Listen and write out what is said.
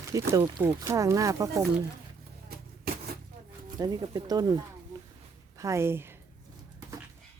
ที่ตูปลูกข้างหน้าพระพรหม แล้วนี่ก็เป็นต้น ไผ่